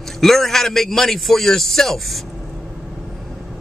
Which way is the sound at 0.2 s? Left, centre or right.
Centre.